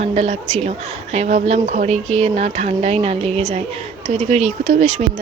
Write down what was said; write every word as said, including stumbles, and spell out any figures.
ঠান্ডা লাগছিল। আমি ভাবলাম ঘরে গিয়ে না ঠান্ডাই না লেগে যায়। তো এদিকে রিকু তো বেশ।